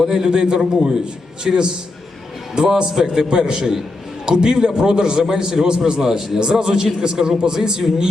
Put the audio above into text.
Вони людей турбують через два аспекти. Перший – купівля-продаж земель сільгосппризначення. Зразу чітко скажу позицію: ні.